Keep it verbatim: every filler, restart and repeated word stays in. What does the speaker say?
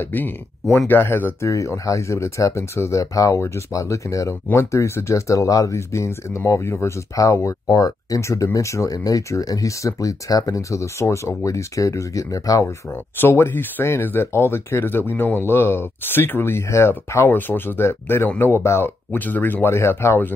Being. One guy has a theory on how he's able to tap into their power just by looking at them. One theory suggests that a lot of these beings in the Marvel Universe's power are interdimensional in nature, and he's simply tapping into the source of where these characters are getting their powers from. So what he's saying is that all the characters that we know and love secretly have power sources that they don't know about, which is the reason why they have powers.